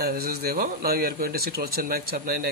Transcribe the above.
This is Deva. Now we are going to see 12th Math chapter 9.